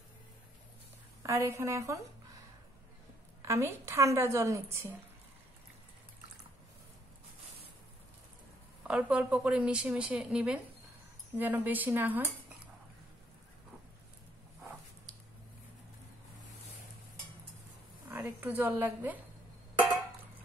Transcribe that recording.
আর এখানে এখন আমি ঠান্ডা জল নিচ্ছি, অল্প অল্প করে মিশিয়ে মিশিয়ে নেবেন যেন বেশি না হয়। আর একটু জল লাগবে।